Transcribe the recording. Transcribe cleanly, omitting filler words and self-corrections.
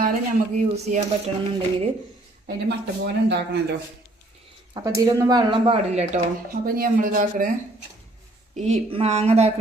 നമുക്ക് യൂസ് ചെയ്യാൻ പറ്റണമെന്നുണ്ടെങ്കിൽ അതിന്റെ മട്ട പോലെ ഉണ്ടാക്കണമല്ലോ. അപ്പം ഇതിലൊന്നും വെള്ളം പാടില്ല കേട്ടോ. അപ്പം ഇനി നമ്മൾ ഇതാക്കണേ ഈ മാങ്ങ.